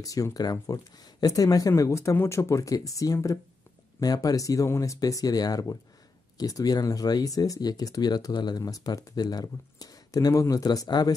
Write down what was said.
Cranford. Esta imagen me gusta mucho porque siempre me ha parecido una especie de árbol. Aquí estuvieran las raíces y aquí estuviera toda la demás parte del árbol. Tenemos nuestras aves.